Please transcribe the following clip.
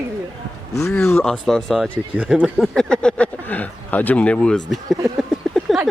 Aslan sağa çekiyor hemen. Hacım ne bu hız diye.